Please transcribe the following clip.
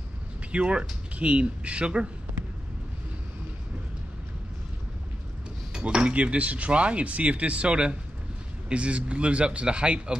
Pure cane sugar. We're gonna give this a try and see if this soda lives up to the hype of